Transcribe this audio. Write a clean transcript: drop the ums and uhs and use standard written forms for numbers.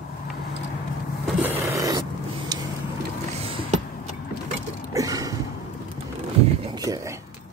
Okay.